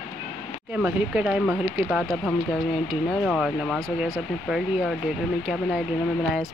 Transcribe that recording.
मगरिब का टाइम, मगरिब के बाद अब हम कर रहे हैं डिनर और नमाज़ वगैरह सबने पढ़ लिया। और डिनर में क्या बनाया? डिनर में बनाया।